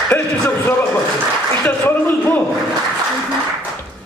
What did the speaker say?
Hiç kimse kusura bakmasın. İşte sorumuz bu.